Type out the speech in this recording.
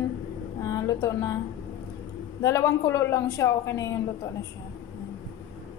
Luto na. Dalawang kulo lang siya, okay na yung luto na siya.